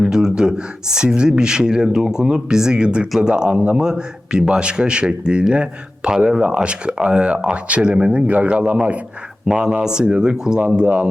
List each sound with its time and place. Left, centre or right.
0.0 s speech: centre
3.5 s speech: right
3.8 s speech: centre
9.5 s speech: centre
10.8 s speech: right